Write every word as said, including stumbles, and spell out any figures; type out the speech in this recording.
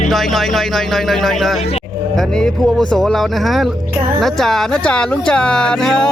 หน่อยหน่อยหน่อยหน่อยหน่อยหน่อยหน่อยหน่อย อันนี้ผู้อาวุโสเรานะฮะ น้าจ่าน้าจ่าลุงจ่านะฮะ